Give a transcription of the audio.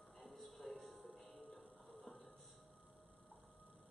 And this place is the kingdom of abundance.